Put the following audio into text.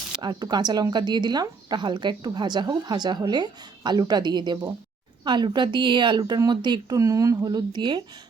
আর একটু কাঁচা লঙ্কা দিয়ে দিলাম। ওটা হালকা একটু ভাজা হোক, ভাজা হলে আলুটা দিয়ে দেব। আলুটা দিয়ে আলুটার মধ্যে একটু নুন হলুদ দিয়ে।